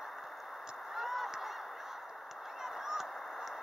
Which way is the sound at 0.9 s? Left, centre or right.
Centre.